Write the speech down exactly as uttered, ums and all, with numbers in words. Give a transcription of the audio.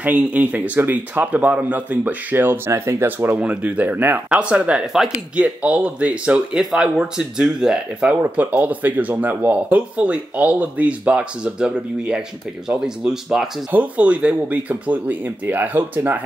hanging anything. It's gonna be top to bottom, nothing but shelves, and I think that's what I wanna do there. Now, outside of that, if I could get all of the, so if I were to do that, if I were to put all the figures on that wall, hopefully all of these boxes of W W E action figures, all these loose boxes, hopefully they will be completely empty. I hope to not